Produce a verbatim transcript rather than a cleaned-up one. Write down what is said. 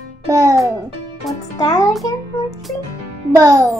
Bow. What's that again, Lexi? Bow.